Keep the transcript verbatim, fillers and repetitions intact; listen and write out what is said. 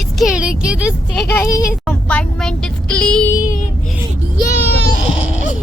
खिडकी दिसते काही. Compartment is clean. ये.